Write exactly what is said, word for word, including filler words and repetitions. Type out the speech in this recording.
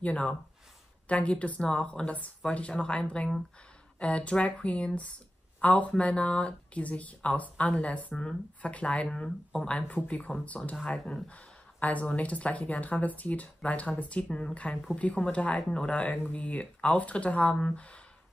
You know. Dann gibt es noch, und das wollte ich auch noch einbringen, äh, Drag Queens, auch Männer, die sich aus Anlässen verkleiden, um ein Publikum zu unterhalten. Also nicht das Gleiche wie ein Transvestit, weil Transvestiten kein Publikum unterhalten oder irgendwie Auftritte haben.